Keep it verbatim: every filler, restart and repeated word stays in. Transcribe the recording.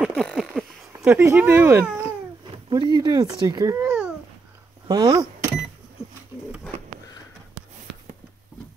What are you doing? What are you doing, Stinker? Huh?